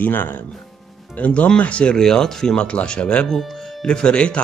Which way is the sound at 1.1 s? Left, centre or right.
Left.